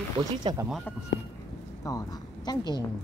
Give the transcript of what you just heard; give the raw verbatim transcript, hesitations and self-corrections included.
おじいちゃんからもらったかもしれない。トラちゃん、元。